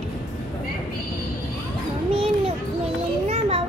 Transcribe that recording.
Mami minumnya.